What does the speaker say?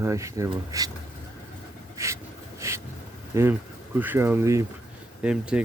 İşte bu. Hem kuş avlayıp hem tek.